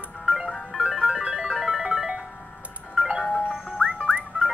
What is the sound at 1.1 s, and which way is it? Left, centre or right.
Music, centre.